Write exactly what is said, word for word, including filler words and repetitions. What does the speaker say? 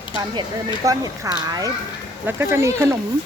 ฟาร์มเห็ดจะมีก้อนเห็ดขาย แล้วก็จะมีขนม